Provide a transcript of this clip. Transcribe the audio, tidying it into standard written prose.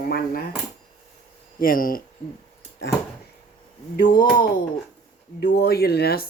มันนะ อย่าง Duo Uranus.